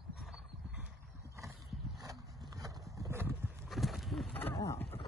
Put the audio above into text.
Good girl.